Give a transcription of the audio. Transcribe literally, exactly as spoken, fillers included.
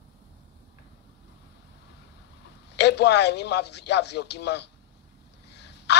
Ebo anyị ma ya viogima.